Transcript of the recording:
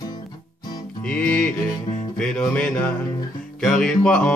Il est phénoménal, car il croit en